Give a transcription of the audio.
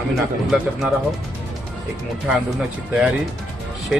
आम्ही नागपूरला करणार आहोत. एक मोठ्या आंदोलनाची तयारी.